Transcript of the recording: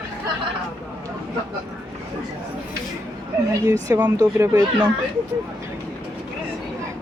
Надіюся, вам добре видно.